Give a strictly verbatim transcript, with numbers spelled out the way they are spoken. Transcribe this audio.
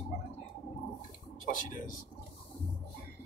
That's what she does.